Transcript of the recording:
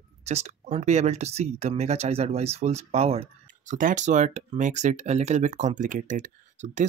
Just won't be able to see the Mega Charizard Y's full power. So that's what makes it a little bit complicated. So this